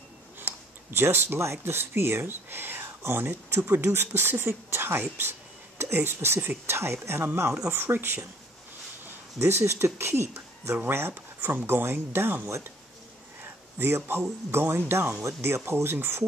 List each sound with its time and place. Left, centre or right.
0.4 s a sound: right
1.0 s speech: right
7.6 s speech: right
9.4 s speech: right
10.9 s speech: right
11.4 s speech: right
13.4 s a sound: right
14.5 s speech: right